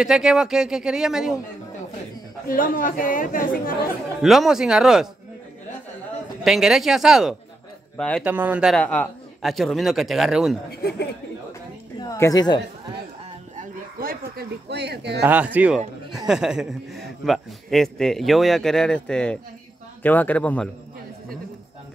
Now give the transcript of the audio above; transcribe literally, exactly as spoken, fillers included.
¿Usted qué, va, qué, qué quería, me dijo? Lomo va a querer, pero sin arroz. Lomo sin arroz. ¿Tenguereche asado? Va, ahorita vamos a mandar a, a, a Chorromino que te agarre uno. ¿Qué se hizo? Al, al, al bicoy, porque el bicoy es el que agarra. Ah, sí, vos. Va, este, yo voy a querer, este... ¿Qué vas a querer, vos, malo?